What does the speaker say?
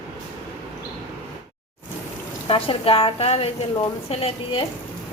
হাঁসের গাটার এই যে লোম ছেলে দিয়ে।